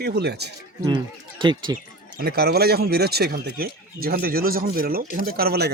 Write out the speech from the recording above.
ভুলে আছে। ঠিক ঠিক। মানে কারবালায় যখন বেরোচ্ছে এখান থেকে, যেখান থেকে জুলুস যখন বেরোলো, এখান থেকে কারবালায়।